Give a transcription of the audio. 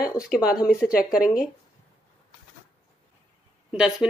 उसके बाद हम इसे चेक करेंगे। 10 मिनट।